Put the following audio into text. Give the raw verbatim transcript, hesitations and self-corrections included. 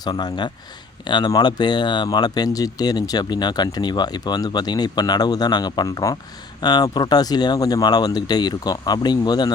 சொன்னாங்க. அந்த மழை பெ மழை பெஞ்சிட்டே இருந்துச்சு அப்படின்னா கண்டினியூவாக இப்போ வந்து பார்த்திங்கன்னா இப்போ நடவு தான் நாங்கள் பண்ணுறோம். புரட்டாசிலலாம் கொஞ்சம் மழை வந்துக்கிட்டே இருக்கும். அப்படிங்கும்போது அந்த.